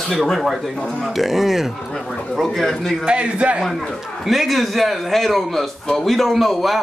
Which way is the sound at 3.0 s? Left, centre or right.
Right.